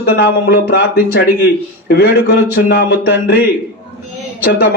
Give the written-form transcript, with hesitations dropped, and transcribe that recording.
నామములో ప్రార్థించి అడిగి వేడుకొనుచున్నాము తండ్రి. చెప్తాం.